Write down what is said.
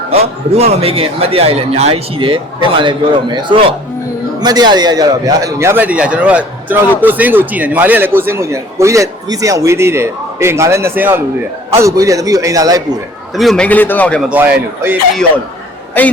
နော်ဘယ်သူမှမမေးခင်အမှတ်တရတွေလည်းအများကြီးရှိတယ်အဲမှာလည်းပြောတော့မယ်ဆိုတော့အမှတ်တရတွေကကြတော့ဗျာအဲ့လိုညဘက်တွေကကျွန်တော်တို့ကကျွန်တော်ဆိုကိုစင်းကိုကြည့်နေညီမလေးကလည်းကိုစင်းကိုကြည့်နေကိုကြီးတဲ့သမီးစင်းကဝေးသေးတယ်အေးငါလည်း20လောက်လူသေးတယ်အဲ့ဆိုကိုကြီးတဲ့သမီးကိုအိမ်သာလိုက်ပို့တယ်သမီးတို့မိန်းကလေး3ယောက်တည်းမသွားရဲလို့အေးပြီးရောလို့။